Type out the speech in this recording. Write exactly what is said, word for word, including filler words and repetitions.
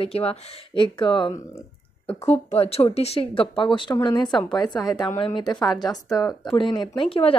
किंवा एक खूप छोटीशी गप्पा गोष्ट म्हणून हे संपवायचं आहे, त्यामुळे मी ते फार जास्त पुढे नेत नाही किंवा.